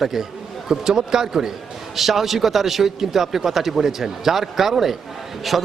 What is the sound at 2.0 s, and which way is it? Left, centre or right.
A man's voice, centre.